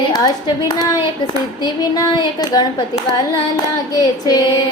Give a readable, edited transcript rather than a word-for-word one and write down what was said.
અષ્ટ વિનાયક, સિદ્ધિ વિનાયક, ગણપતિ વાલા લાગે છે.